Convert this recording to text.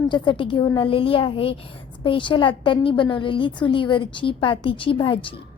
तुमच्यासाठी घेऊन आलेली आहे स्पेशल आत्यांनी बनवलेली चुलीवरची पातीची भाजी.